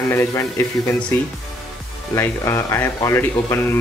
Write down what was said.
Management, if you can see, like I have already opened